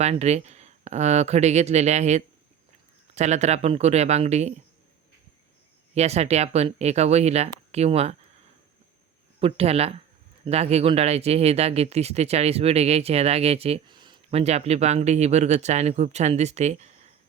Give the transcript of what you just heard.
पांढरे खडे घेतलेले आहेत. चला तर आपण करूया बांगडी. यासाठी आपण एका वहीला किंवा पुठ्ठ्याला धागे गुंडाळायचे. हे धागे 30 ते 40 वेढे घ्यायचे ह्या धाग्याचे, म्हणजे आपली बांगडी ही भरगच्च आणि खूप छान दिसते.